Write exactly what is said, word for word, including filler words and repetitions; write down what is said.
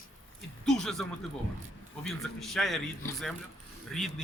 І дуже замотивований, бо він захищає рідну землю, рідний.